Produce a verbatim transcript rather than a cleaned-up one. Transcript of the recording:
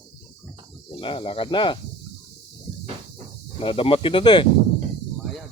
Yan na, lakad na. Nadamat kita te. Mayag.